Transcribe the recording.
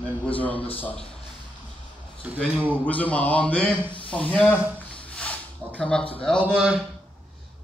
And then whizzer on this side. So Daniel will whizzer my arm there. From here, I'll come up to the elbow.